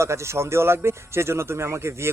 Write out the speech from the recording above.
কাছে সন্দেহ লাগবে, সেজন্য তুমি আমাকে বিয়ে।